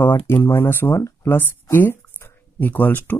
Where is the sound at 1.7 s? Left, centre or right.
Left.